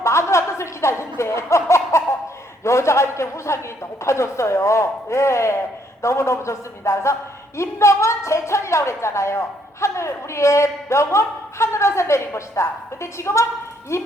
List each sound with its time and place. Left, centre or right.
0.0 s chuckle: left
2.6 s a man's voice: left